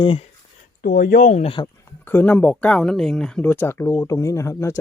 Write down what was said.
ตัวโย่งนะครับ คือน้ำบอกเก้านั่นเองนะดูจากรูตรงนี้นะครับ น่าจะ